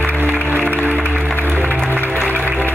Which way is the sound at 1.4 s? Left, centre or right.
Right.